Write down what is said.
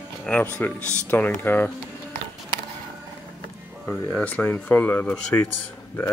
Absolutely stunning car. The S-Line full leather seats, the